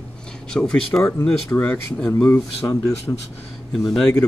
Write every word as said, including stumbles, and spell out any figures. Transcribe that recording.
So if we start in this direction and move some distance in the negative